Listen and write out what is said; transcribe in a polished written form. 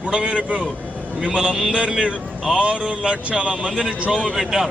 బుడమేరుకు మిమ్మల్ని అందరినీ 6 లక్షల మందిని క్షోభ పెట్టారు.